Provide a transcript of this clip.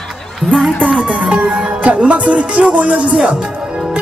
날 따라 따라와. 자, 음악 소리 쭉 올려주세요.